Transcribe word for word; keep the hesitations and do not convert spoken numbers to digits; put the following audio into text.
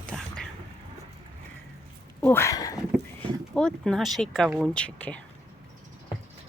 Так. О, от наші кавунчики.